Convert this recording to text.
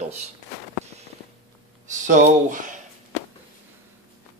So.